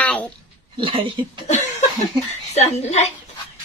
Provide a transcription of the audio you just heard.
Light. Sunlight.